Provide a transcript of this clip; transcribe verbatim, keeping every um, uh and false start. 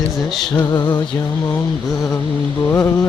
Tezə yanımdan bu.